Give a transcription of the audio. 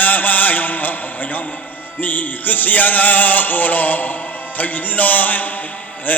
มายองยองนี่คือเสียงโอลอทวินน้อย